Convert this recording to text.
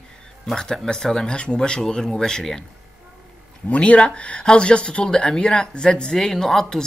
ما استخدمهاش مباشر وغير مباشر يعني. منيرة has just told أميرة that they not to.